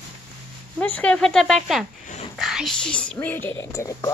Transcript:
I'm just gonna put that back down. Guys, she smeared it into the